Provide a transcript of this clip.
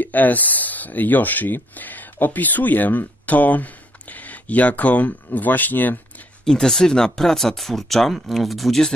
S. Yoshi opisuje to jako właśnie intensywna praca twórcza w